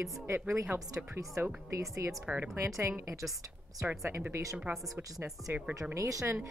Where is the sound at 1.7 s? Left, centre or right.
Right.